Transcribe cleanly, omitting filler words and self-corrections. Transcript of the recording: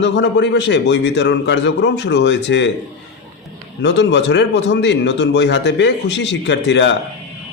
ঘন পরিবেশে বই বিতরণ কার্যক্রম শুরু হয়েছে। নতুন বছরের প্রথম দিন নতুন বই হাতে পেয়ে খুশি শিক্ষার্থীরা।